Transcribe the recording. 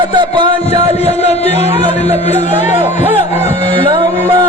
ಪಾಂಚಾಲಿಯನ್ನು ತೀವ್ರದಿಂದ ಪಿಡಿದು ನಮ್ಮ.